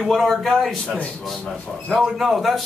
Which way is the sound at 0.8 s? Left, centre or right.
Centre.